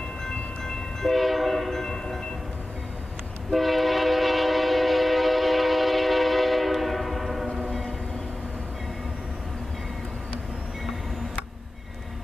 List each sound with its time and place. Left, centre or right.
0.2 s train: centre
1.0 s train: centre
3.5 s train: centre